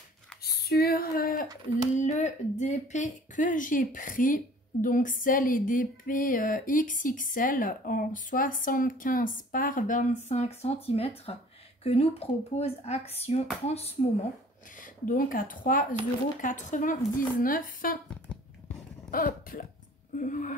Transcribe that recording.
Sur le DP que j'ai pris, donc c'est les DP XXL en 75 par 25 cm que nous propose Action en ce moment. Donc à 3,99 €. Hop là.